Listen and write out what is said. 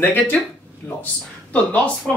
Negative loss. तो loss from